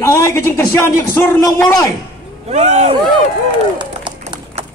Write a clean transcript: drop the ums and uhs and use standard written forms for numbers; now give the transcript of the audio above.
Ai ka jingkyrshan ïa ka sur Nongmawlai.